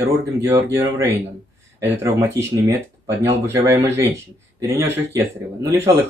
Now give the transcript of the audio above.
Хирургом Георгием Рейном. Этот травматичный метод поднял выживаемость женщин, перенесших кесарево, но лишал их.